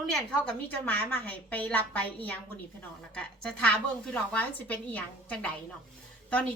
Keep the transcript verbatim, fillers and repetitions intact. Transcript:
รงเรียนเขาก็มีจดหมายมาให้ไปรับไปอีหยังบุนี่พี่น้องแล้วก็จะถามเบิ่งพี่น้องว่ามันสิเป็นอีหยังจังใดเนาะตอนนี้